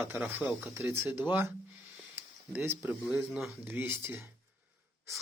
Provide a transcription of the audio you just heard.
Felco 32, десь приблизно 200.